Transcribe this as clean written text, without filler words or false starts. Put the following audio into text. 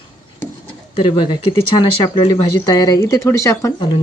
तर बघा किती छान अशी आपल्याला भाजी तयार आहे. इथे थोडीशी आपण घालून.